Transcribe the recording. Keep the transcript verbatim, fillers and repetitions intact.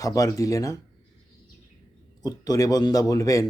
খাবার দিলে না? উত্তরে বন্দা বলবেন।